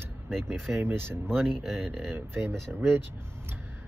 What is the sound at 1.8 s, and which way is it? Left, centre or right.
Speech, right.